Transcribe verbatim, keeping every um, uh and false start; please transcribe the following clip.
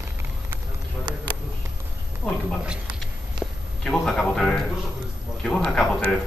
Όχι την πατάει. Κι εγώ είχα κάποτε, κι εγώ είχα κάποτε.